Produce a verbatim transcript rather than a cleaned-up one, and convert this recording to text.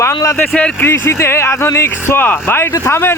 বাংলাদেশের কৃষিতে আধুনিক ছোঁয়া। ভাই, একটু থামেন।